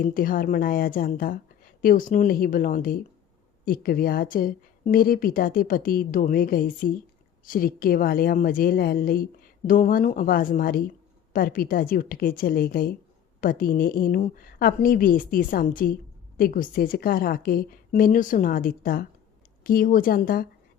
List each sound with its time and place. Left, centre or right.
0.0 s a woman's voice: left